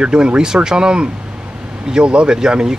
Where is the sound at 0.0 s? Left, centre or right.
Right.